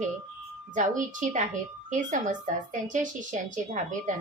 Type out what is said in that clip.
जाऊ इच्छित आहेत हे समजताच त्यांच्या शिष्यांचे धाबे.